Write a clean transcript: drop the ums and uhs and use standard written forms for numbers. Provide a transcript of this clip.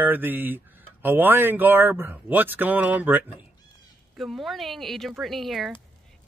The Hawaiian garb. What's going on, Brittany? Good morning, Agent Brittany here.